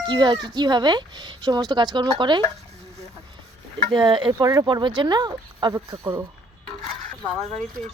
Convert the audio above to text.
কীভাবে কীভাবে সমস্ত কাজকর্ম করে। এরপরের পর্বের জন্য অপেক্ষা করো। বাবার বাড়িতে।